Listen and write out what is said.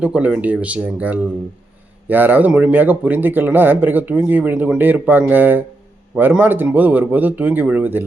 கொள்ள வேண்டிய விஷயங்கள். யாராவது முழுமையாக புரிந்துக்கலன்னா பிறகு தூங்கி விழுந்து கொண்டே இருப்பாங்க. வருமானத்தின் போது ஒருபோது தூங்கி விழுவதில்லை.